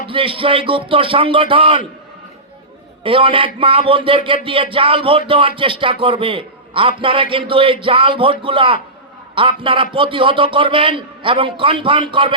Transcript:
নিশ্চয়ই গুপ্ত সংগঠন এই অনেক মা বোনদেরকে দিয়ে জাল ভোট দেওয়ার চেষ্টা করবে। আপনারা কিন্তু এই জাল ভোটগুলা আপনারা প্রতিহত করবেন এবং কনফার্ম করবেন।